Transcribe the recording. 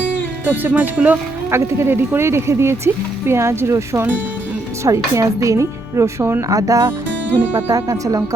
তোপসে মাছগুলো আগে থেকে রেডি করেই রেখে দিয়েছি। পেঁয়াজ, রসুন, সরি পেঁয়াজ দিইনি, রসুন, আদা, ধনেপাতা, কাঁচা লঙ্কা।